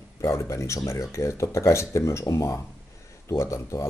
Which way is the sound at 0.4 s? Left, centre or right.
Left.